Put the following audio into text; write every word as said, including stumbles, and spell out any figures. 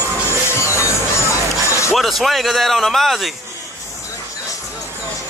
Where the swingers at on the Mozzie?